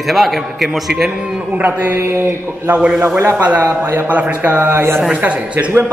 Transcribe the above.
Dice: "Va, que mos irem un ratet l'agüelo y l'abuela pa allá, pa la fresca y a refrescar-se". Se suben.